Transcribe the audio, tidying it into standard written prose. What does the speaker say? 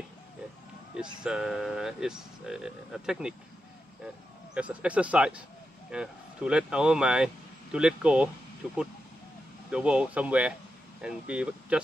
Yeah. It's a technique, as an exercise to let our mind to let go, to put the world somewhere and be just.